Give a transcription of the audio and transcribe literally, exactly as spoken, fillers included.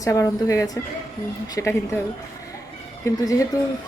বাড়ন্ত হয়ে গেছে, সেটা কিনতে হবে। কিন্তু যেহেতু।